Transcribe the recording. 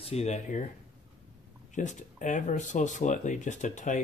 See that here? Just ever so slightly, just a tight.